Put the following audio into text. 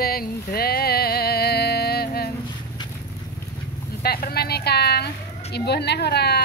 Deng deng. Entek permene, Kang. Imbuh neh ora?